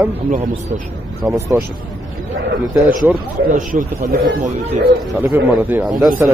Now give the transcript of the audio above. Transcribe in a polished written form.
عامله 15. 15. نتاية شورت. ده الشورت خلفت مرتين. خلفت مرتين، عندها سنة.